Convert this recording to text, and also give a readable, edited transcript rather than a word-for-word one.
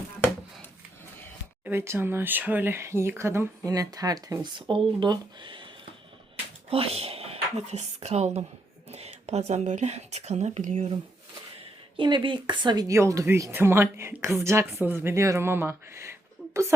Evet canlar, şöyle yıkadım. Yine tertemiz oldu. Ay, nefes kaldım. Bazen böyle tıkanabiliyorum. Yine bir kısa video oldu büyük ihtimal. Kızacaksınız biliyorum ama bu